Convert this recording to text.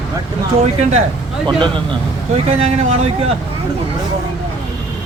ചോദിക്കണ്ടേ? കൊണ്ടുവന്നു. ചോദിക്കാൻ ഞാൻ എങ്ങനെ വേണോ ചോദിക്കുക?